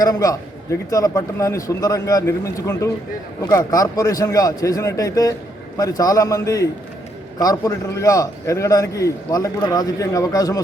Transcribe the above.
నగరంగా జగిత్యాల పట్టణాన్ని సుందరంగా నిర్మించుకుంటూ ఒక కార్పొరేషన్గా చేసినట్టయితే మరి చాలామంది కార్పొరేటర్లుగా ఎదగడానికి వాళ్ళకు కూడా రాజకీయంగా అవకాశం.